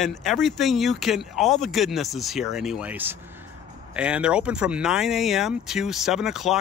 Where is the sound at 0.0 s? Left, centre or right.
Centre.